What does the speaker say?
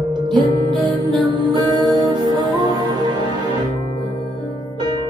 Đêm đêm nằm mơ phố.